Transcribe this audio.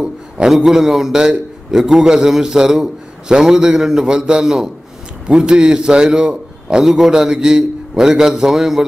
అనుకూలంగా ఉంటాయి. ఎక్కువగా శ్రమిస్తారు. శ్రమకు తగినటువంటి ఫలితాలను పూర్తి స్థాయిలో అందుకోవడానికి మరి కాస్త సమయం పడుతుంది.